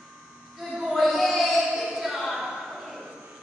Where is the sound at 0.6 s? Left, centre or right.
Centre.